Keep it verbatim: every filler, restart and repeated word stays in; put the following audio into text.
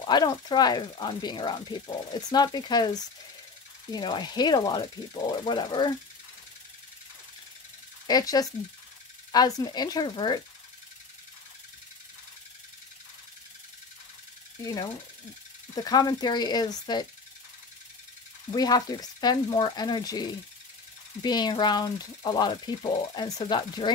I don't thrive on being around people. It's not because, you know, I hate a lot of people or whatever. It's just, as an introvert, you know, the common theory is that we have to expend more energy being around a lot of people. And so that drains